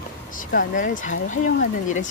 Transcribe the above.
시간을 잘 활용하는 일에.